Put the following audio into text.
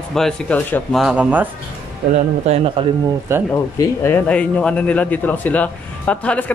Bicycle shop mga kamas. Wala naman tayo nakalimutan. Okay, ayan, ayun yung ano nila, dito lang sila. At halos.